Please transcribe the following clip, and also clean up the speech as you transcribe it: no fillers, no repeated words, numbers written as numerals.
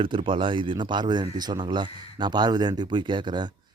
எடுத்திருப்பாளா, இது என்ன பார்வதி ஆண்டி சொன்னாங்களா, நான் பார்வதி ஆண்டி போய் கேட்குறேன்.